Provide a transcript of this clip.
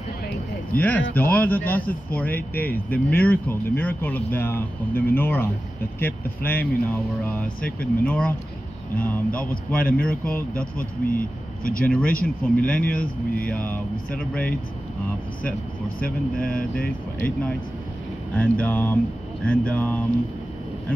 Yes, the oil that lasted for 8 days. The miracle of the menorah that kept the flame in our sacred menorah. That was quite a miracle. That's what we, for generation, for millennia, we celebrate for 7 days, for 8 nights, and.